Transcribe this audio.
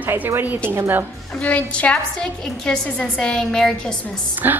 Tizer, what are you thinking though? I'm doing chapstick and kisses and saying Merry Christmas.